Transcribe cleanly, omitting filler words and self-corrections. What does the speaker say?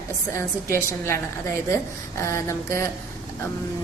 സിറ്റുവേഷനിലാണ്. അതായത് നമുക്ക്